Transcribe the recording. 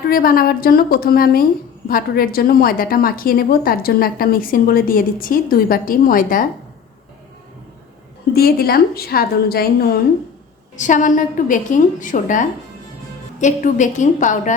ভাটুরে বানাবার জন্য প্রথমে আমি ভাটুরের জন্য ময়দাটা মাখিয়ে নেব। তার জন্য একটা মিক্সিং বলে দিয়ে দিচ্ছি 2 বাটি ময়দা, দিয়ে দিলাম স্বাদ অনুযায়ী নুন, সামান্য একটু বেকিং সোডা, একটু বেকিং পাউডার।